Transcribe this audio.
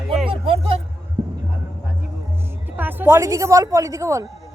পলিদিকে বল, পলিদিকে বল।